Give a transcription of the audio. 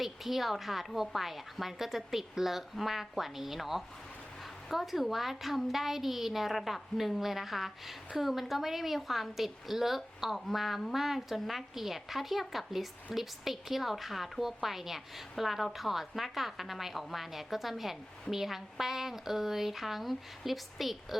ติกที่เราทาทั่วไปอ่ะมันก็จะติดเลอะมากกว่านี้เนาะ ก็ถือว่าทำได้ดีในระดับหนึ่งเลยนะคะ คือมันก็ไม่ได้มีความติดเลอะออกมามากจนน่าเกลียด ถ้าเทียบกับลิปสติกที่เราทาทั่วไปเนี่ย เวลาเราถอดหน้ากากอนามัยออกมาเนี่ย ก็จะเห็นมีทั้งแป้งเอยทั้งลิปสติกเ